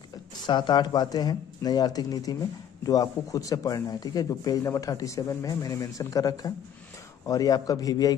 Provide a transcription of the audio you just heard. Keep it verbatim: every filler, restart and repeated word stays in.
सात आठ बातें हैं नई आर्थिक नीति में जो आपको खुद से पढ़ना है, ठीक है, जो page number thirty seven में है, मैंने मेंशन कर रखा है। और ये आपका we we I.